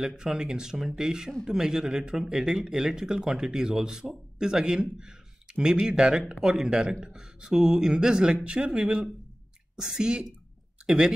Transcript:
Electronic instrumentation to measure electrical quantities also. This again may be direct or indirect. So in this lecture we will see a very